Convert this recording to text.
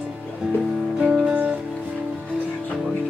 (no speech)